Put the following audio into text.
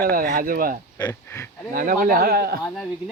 आजोबा. नाना बोलले हा. माझा.